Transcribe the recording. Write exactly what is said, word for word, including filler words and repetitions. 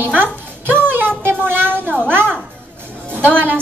ます。今日やってもらうのはドアラ。